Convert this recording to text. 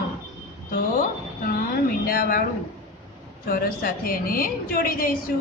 તો ત્રણ મીંડાવાળું ચોરસ સાથે એને જોડી દઈશું.